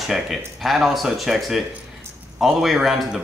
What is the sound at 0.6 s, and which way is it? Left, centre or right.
A man's voice, centre.